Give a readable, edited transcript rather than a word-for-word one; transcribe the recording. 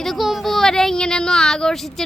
ഇത് മുമ്പ് വരെ ഇങ്ങനെയൊന്നും ആഘോഷിച്ചിട്ട്.